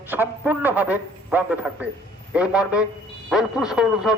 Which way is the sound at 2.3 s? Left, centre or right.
Centre.